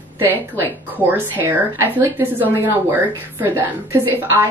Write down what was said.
Thick, like coarse hair, I feel like this is only gonna work for them. Because if I